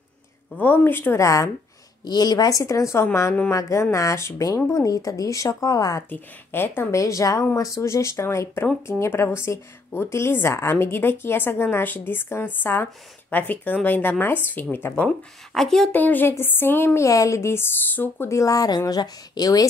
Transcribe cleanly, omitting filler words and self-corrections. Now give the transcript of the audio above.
Vou misturar e ele vai se transformar numa ganache bem bonita de chocolate. É também já uma sugestão aí prontinha para você utilizar. À medida que essa ganache descansar, vai ficando ainda mais firme, tá bom? Aqui eu tenho, gente, 100 ml de suco de laranja. Eu